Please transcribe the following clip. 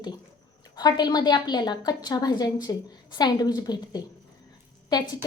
हॉटेलमध्ये आपल्याला कच्च्या भाज्यांचे सँडविच भेटते. त्याची.